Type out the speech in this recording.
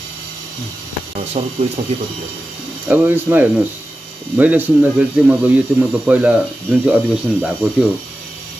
सरको यसमा के प्रतिक्रिया छ? अब यसमा हेर्नुहोस्, मैले सुन्दाखेरि चाहिँ मतलब यो चाहिँ मतलब पहिला जुन चाहिँ अधिवेशन भएको थियो।